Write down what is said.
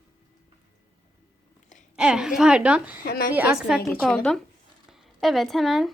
Evet, pardon. Hemen Bir aksaklık geçelim. oldu. Evet, hemen.